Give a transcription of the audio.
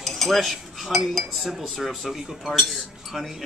Fresh honey simple syrup, so equal parts honey.